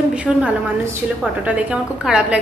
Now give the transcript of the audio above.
ভীষণ ভালো মানুষ ছিল। ফটোটা দেখে আমার খুব খারাপ লাগে।